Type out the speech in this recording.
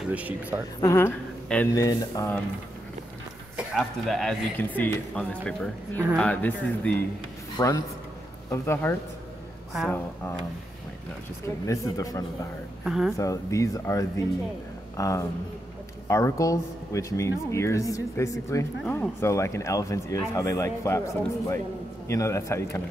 The sheep's heart. And then after that, as you can see on this paper, this is the front of the heart. Wow. So, wait, no, just kidding. This is the front of the heart. So these are the auricles, which means ears, basically. Oh. So like an elephant's ears, how they like flap. So this is like, you know, that's how you kind of